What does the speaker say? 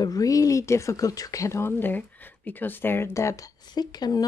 Really difficult to get on there because they're that thick. I'm